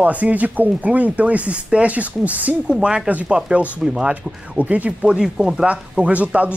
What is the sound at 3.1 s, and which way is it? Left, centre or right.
Speech, right.